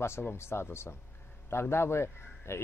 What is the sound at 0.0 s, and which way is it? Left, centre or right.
Speech, left.